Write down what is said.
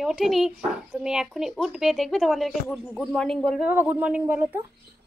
ওঠেনি, তুমি এখনই উঠবে, দেখবে তোমাদেরকে গুড মর্নিং বলবে। বাবা গুড মর্নিং বলো তো।